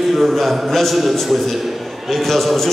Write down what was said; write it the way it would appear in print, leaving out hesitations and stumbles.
Resonance with it, because I was just